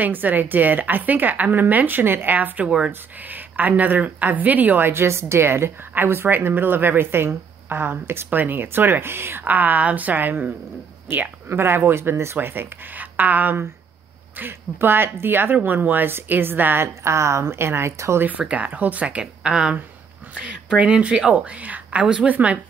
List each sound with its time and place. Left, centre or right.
0.0 s speech: right
2.6 s speech: centre
2.9 s speech: right
9.4 s speech: right
12.4 s speech: right
18.5 s speech: right